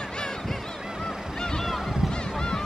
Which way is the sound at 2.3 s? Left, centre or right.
Centre.